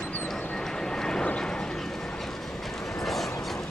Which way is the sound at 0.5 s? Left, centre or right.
Centre.